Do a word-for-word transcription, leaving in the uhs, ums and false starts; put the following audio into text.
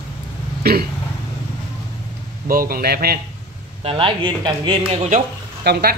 Bô còn đẹp ha. Tay lái ghim cần ghim nha cô chú. Công tắc.